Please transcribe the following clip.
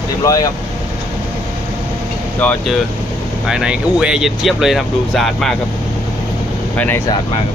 เต็มร้อยครับ จอเจอภายในอู้แอร์เย็นเจี๊ยบเลยนะครับดูสะอาดมากครับ ภายในสะอาดมากครับ